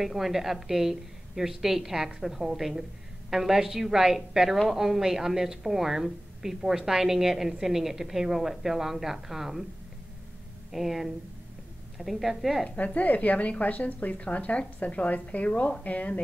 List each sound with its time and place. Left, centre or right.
0.0 s a woman's voice: centre
10.7 s a woman's voice: centre
12.6 s a woman's voice: left